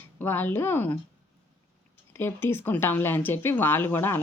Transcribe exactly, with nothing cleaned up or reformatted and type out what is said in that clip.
వాళ్ళు రేపు తీసుకుంటాంలే అని చెప్పి వాళ్ళు కూడా.